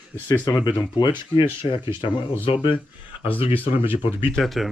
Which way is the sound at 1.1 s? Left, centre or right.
Right.